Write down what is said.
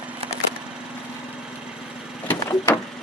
(no speech)